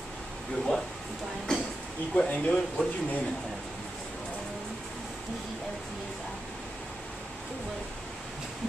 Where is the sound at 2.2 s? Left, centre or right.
Left.